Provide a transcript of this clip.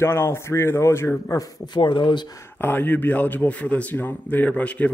done all three of those or four of those, you'd be eligible for this, you know, the airbrush giveaway.